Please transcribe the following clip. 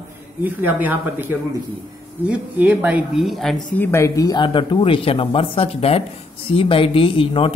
इसलिए अब यहाँ पर देखिए rule देखिए, if a by b and c by d are the two rational number such that c by d is not